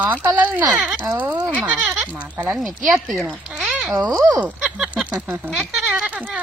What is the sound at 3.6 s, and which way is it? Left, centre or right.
Babbling, centre.